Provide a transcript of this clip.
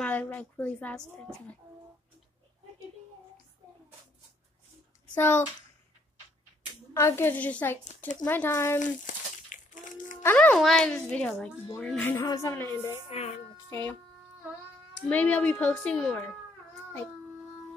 Like really fast. So I could just like took my time. I don't know why this video is like boring right now, so I'm gonna end it and say maybe I'll be posting more. Like.